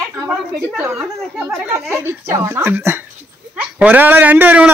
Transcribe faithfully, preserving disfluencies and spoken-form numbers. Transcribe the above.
ഒരാളെ രണ്ടുപേരും കൂടെ.